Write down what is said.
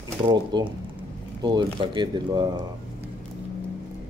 roto todo el paquete, lo ha.